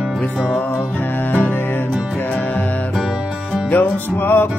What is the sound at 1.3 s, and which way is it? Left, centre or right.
Music, left.